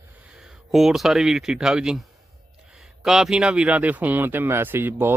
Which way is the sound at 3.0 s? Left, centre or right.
Centre.